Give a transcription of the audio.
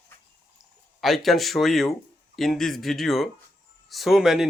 I can show you in this video so many.